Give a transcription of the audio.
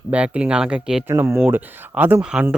ബാക്കിലും കാണൊക്കെ കയറ്റുന്ന മോഡ്, അതും 100.